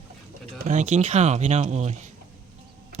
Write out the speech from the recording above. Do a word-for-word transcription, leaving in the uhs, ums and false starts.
มากินข้าวพี่น้องโอ้ย.